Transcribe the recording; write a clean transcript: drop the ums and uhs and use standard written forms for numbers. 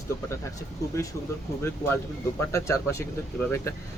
দোপাট্টা থাকছে খুবই সুন্দর, খুবই কোয়ালিটিফুল দোপাট্টা। চারপাশে কিন্তু এভাবে একটা